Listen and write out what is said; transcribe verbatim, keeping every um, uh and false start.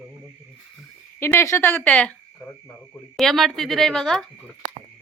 ಇನ್ನು ಎಷ್ಟೊತ್ತಾಗುತ್ತೆ? ಏನ್ ಮಾಡ್ತಿದ್ದೀರಾ ಇವಾಗ?